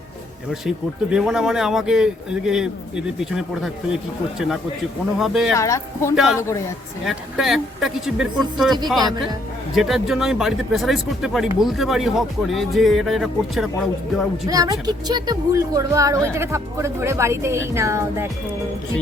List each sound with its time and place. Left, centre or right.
1.1 s speech: centre
5.5 s speech: centre
6.1 s speech: centre
14.4 s speech: centre